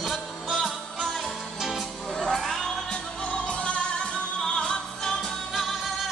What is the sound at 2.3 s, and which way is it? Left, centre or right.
Music, centre.